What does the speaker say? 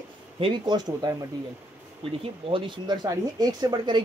Heavy cost होता है material. ये देखिए बहुत ही सुंदर साड़ी है, एक से बढ़कर एक।